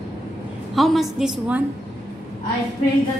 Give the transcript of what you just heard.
How much this one? I print.